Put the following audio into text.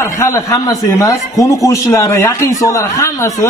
Hali hammasi emas, qo'ni qo'shnilari, yaqin insonlari hammasi.